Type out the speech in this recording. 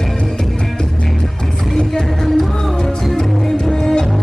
Si cada noche me muero.